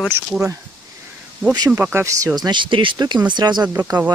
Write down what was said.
Вот шкура. В общем, пока все. Значит, 3 штуки мы сразу отбраковали.